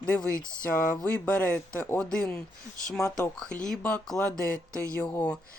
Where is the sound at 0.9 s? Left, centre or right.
Centre.